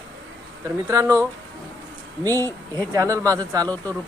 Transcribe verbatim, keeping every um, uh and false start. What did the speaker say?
तर मित्रांनो, मी हे चॅनल माझं चालवतो.